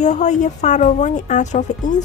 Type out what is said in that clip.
های فراوانی اطراف این.